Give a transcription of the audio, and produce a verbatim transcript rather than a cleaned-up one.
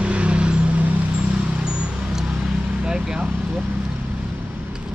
Đây kéo xuống.